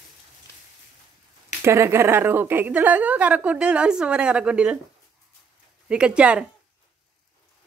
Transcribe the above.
Gara-gara roh kayak gitu lah karo kundil langsung karo kundil. Dikejar.